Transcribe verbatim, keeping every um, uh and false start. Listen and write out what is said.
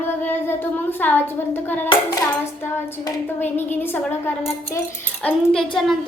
वगैरे जातो, मग सहा वाजेपर्यंत करायला लागते. सहा वाजता वाजेपर्यंत वेणी गिनी सगळं करायला लागते आणि त्याच्यानंतर.